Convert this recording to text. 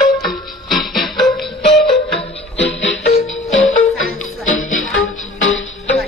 一、二、三、四，